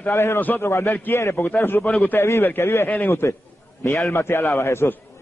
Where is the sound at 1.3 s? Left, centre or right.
Left.